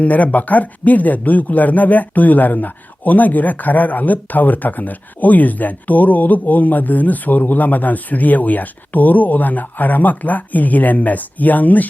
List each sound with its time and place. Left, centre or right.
0.0 s speech: left